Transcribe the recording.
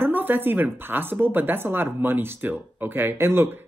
I don't know if that's even possible, but that's a lot of money still, okay? And look,